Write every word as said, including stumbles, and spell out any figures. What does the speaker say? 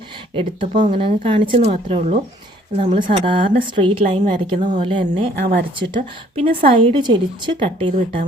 എടുത്തപ്പോൾ അങ്ങനെ അങ്ങ് കാണിച്ചെന്ന് മാത്രമേ ഉള്ളൂ. നമ്മൾ സാധാരണ സ്ട്രെയിറ്റ് ലൈൻ വരയ്ക്കുന്ന പോലെ തന്നെ ആ വരച്ചിട്ട് പിന്നെ സൈഡ് ചെരിച്ച് കട്ട് ചെയ്ത് വിട്ടാൽ.